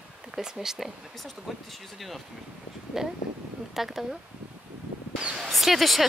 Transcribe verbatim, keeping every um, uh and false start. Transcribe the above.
Такой смешной. Написано, что год тысяча девятьсот девяностый, между прочим. Да? Не так давно? Следующая.